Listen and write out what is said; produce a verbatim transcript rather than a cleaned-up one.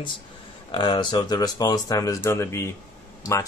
Uh, so the response time is gonna be much.